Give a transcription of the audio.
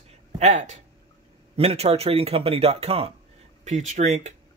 At minotaurtradingcompany.com. Peach drink.